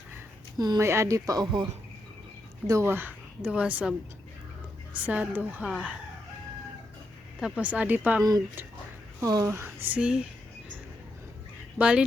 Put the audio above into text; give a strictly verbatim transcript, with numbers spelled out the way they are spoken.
May adi pa oho. Duwa, duwa sa sa duha. Tapos adi pa ang, oh, see. Bali.